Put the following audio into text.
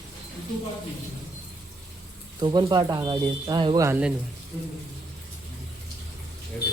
तो पण पार्ट हा गाडी हा, हे बघ, आणलं नाही.